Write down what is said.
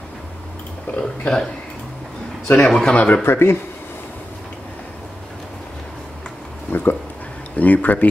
Okay, so now we'll come over to Preppi. We've got the new Preppi